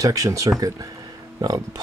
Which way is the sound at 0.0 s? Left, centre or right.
Right.